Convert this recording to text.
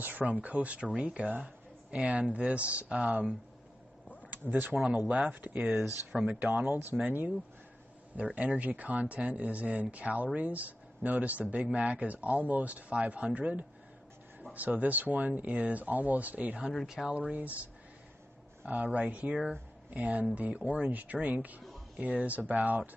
From Costa Rica, and this one on the left is from McDonald's menu. Their energy content is in calories. Notice the Big Mac is almost 500. So this one is almost 800 calories right here, and the orange drink is about